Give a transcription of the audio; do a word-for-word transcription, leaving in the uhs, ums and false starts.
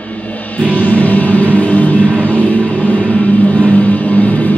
(no speech)